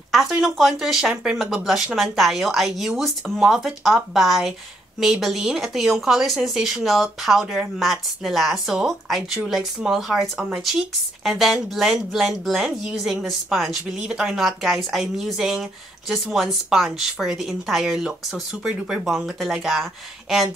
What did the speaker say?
After ng contour, syempre magbablush naman tayo. I used Mauve It Up by Maybelline. Ito yung Color Sensational Powder Mattes nila. So, I drew like small hearts on my cheeks. And then blend, blend, blend using the sponge. Believe it or not, guys, I'm using just one sponge for the entire look. So, super duper bongga talaga. And